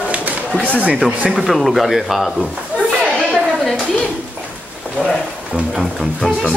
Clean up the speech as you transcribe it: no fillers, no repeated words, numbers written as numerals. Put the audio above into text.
Por que vocês entram sempre pelo lugar errado? Por quê? Vai por aqui? Tum, tum, tum, tum, tum.